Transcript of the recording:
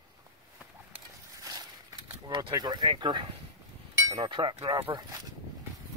We're going to take our anchor and our trap driver.